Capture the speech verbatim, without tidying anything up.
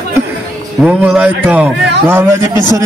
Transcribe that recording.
Vamos lá então. Não é difícil.